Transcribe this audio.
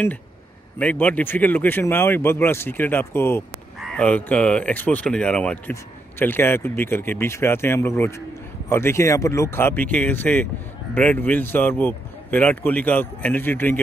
मैं एक बहुत डिफिकल्ट लोकेशन में आया हूँ, एक बहुत बड़ा सीक्रेट आपको एक्सपोज करने जा रहा हूँ आज। चल के आया कुछ भी करके, बीच पे आते हैं हम लोग रोज़, और देखिए यहाँ पर लोग खा पी के ऐसे ब्रेड विल्स और वो विराट कोहली का एनर्जी ड्रिंक।